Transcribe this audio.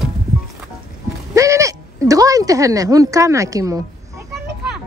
Nej, nej, nej. Dra inte henne. Hon kan Hakimo.